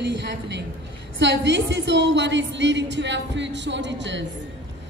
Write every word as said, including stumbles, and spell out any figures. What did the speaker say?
Happening. So this is all what is leading to our food shortages.